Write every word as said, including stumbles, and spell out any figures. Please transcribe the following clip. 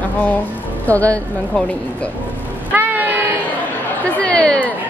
然后走在门口领一个。嗨，这是。